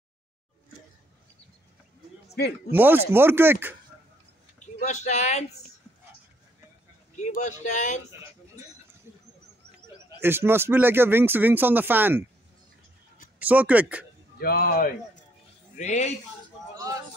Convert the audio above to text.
Speed. More quick. Keeper stands. Keeper stands. It must be like a wings on the fan. So quick. Joy. Reach.